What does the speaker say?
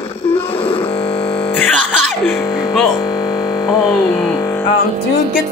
No. Oh. Dude, get.